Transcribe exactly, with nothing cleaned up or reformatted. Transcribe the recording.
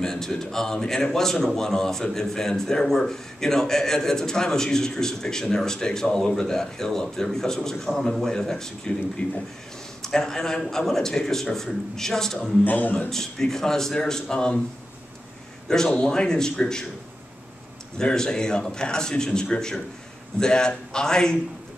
Um, and it wasn't a one-off event. There were, you know, at, at the time of Jesus' crucifixion, there were stakes all over that hill up there because it was a common way of executing people. And, and I, I want to take us there for just a moment because there's, um, there's a line in Scripture. There's a, a passage in Scripture that I